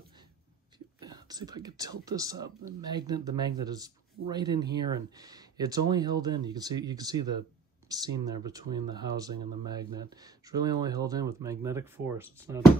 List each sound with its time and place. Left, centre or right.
1.0 s speech: centre